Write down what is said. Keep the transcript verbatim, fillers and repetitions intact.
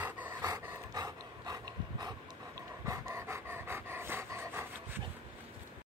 (no speech)